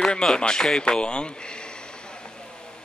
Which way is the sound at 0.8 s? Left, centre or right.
Left.